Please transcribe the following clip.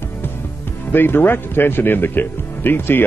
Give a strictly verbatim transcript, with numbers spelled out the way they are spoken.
The direct tension indicator, D T